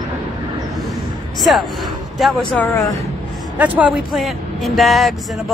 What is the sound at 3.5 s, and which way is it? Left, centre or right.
Speech, right.